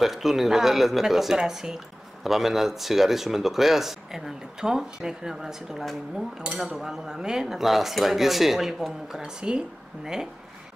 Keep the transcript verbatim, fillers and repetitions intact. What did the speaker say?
Ρεχτούν οι ροδέλες με κρασί. Με το κρασί. Θα πάμε να τσιγαρίσουμε το κρέας. Ένα λεπτό, μέχρι να βράσει το λάδι μου. Εγώ να το βάλω δαμέ, να, να τρέξει το υπόλοιπο μου κρασί. Ναι.